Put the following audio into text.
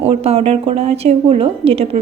ওর powder করা আছে ওগুলো, যেটা।